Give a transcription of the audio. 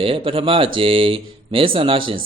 ပထမအကြိမ် မဲဆန္ဒရှင်